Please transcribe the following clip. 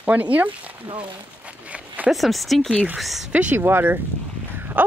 Want to eat them? No. That's some stinky fishy water. Oh.